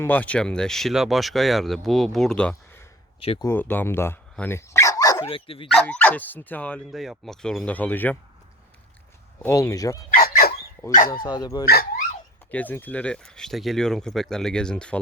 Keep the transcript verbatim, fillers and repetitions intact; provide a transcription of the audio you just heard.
Bahçemde, Şila başka yerde, bu burada, Ceku damda. Hani sürekli videoyu kesinti halinde yapmak zorunda kalacağım. Olmayacak. O yüzden sadece böyle gezintileri, işte geliyorum köpeklerle gezinti falan.